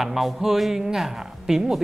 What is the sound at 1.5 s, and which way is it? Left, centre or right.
Speech, centre.